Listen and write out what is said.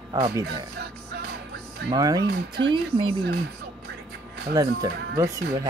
I'll be there. Marlene T, maybe 11:30. We'll see what happens.